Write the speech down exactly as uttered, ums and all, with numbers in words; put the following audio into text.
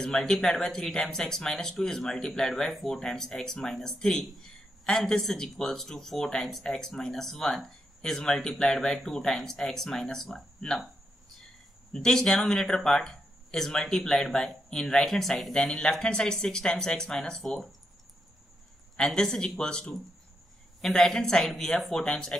Is multiplied by three times x minus two is multiplied by four times x minus three, and this is equals to four times x minus one is multiplied by two times x minus one. Now this denominator part is multiplied by in right hand side, then in left hand side six times x minus four, and this is equals to, in right hand side we have four times x.